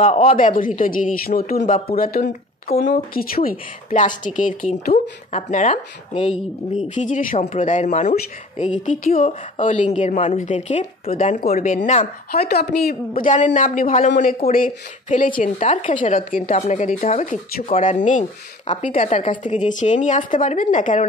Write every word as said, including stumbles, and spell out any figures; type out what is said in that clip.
বা অব্যবহৃত জিনিস, নতুন বা পুরাতন কোনো কিছুই প্লাস্টিকের কিন্তু আপনারা এই হিজড়ে সম্প্রদায়ের মানুষ, এই তৃতীয় লিঙ্গের মানুষদেরকে প্রদান করবেন না। হয়তো আপনি জানেন না, আপনি ভালো মনে করে ফেলেছেন, তার খেসারত কিন্তু আপনাকে দিতে হবে, কিচ্ছু করার নেই। আপনি তা তার কাছ থেকে যে চেয়ে নিয়ে আসতে পারবেন না, কেননা।